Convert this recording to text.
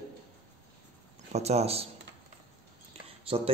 50।